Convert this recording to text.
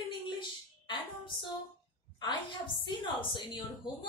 In English, and also I have seen also in your homework.